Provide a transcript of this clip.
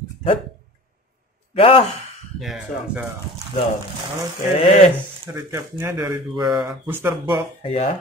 Het. Gah. Ya, Oke, guys, recapnya dari dua booster box. Ya.